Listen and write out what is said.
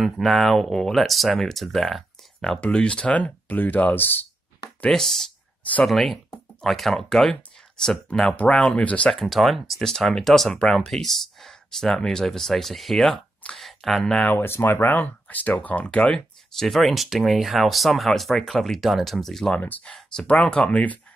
Now, or let's say I move it to there. Now blue's turn. Blue does this. Suddenly, I cannot go. So now brown moves a second time. So this time it does have a brown piece. So that moves over, say, to here. And now it's my brown. I still can't go. So very interestingly, how somehow it's very cleverly done in terms of these alignments. So brown can't move.